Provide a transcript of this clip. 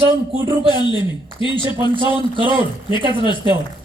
कोटी रुपये आणले मी, 355 करोड एकाच रस्त्यावर.